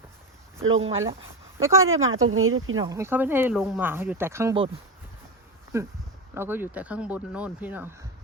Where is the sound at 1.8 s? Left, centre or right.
Right.